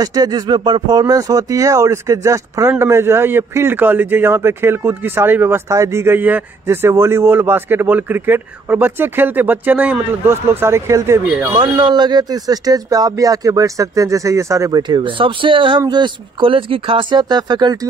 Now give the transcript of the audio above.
Stage जिसमें performance होती है और इसके जस्ट फ्रंट में जो है ये फील्ड कह लीजिए, यहाँ पे खेल कूद की सारी व्यवस्थाएं दी गई है, जैसे volleyball, basketball, cricket. और बच्चे खेलते, बच्चे नहीं मतलब दोस्त लोग सारे खेलते भी है। मन न लगे तो इस स्टेज पे आप भी आके बैठ सकते हैं, जैसे ये सारे बैठे हुए हैं। सबसे अहम जो इस कॉलेज की खासियत है फैकल्टी।